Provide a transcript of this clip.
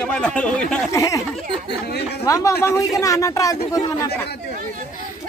ᱵᱟᱝ, ᱵᱟᱝ, ᱵᱟᱝ ᱦᱩᱭ ᱠᱟᱱᱟ, ᱦᱟᱱᱟᱴᱟᱜ ᱟᱹᱜᱩ ᱜᱚᱫ ᱢᱮ, ᱦᱟᱱᱟᱴᱟᱜ᱾